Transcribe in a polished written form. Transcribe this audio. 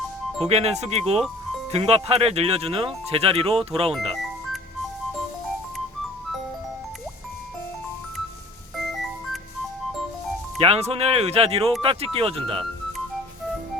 고개는 숙이고 등과 팔을 늘려준 후 제자리로 돌아온다. 양손을 의자 뒤로 깍지 끼워준다.